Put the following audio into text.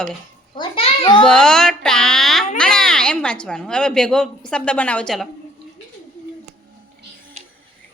હવે વટાણા એમ વાંચવાનું. હવે ભેગો શબ્દ બનાવો, ચલો.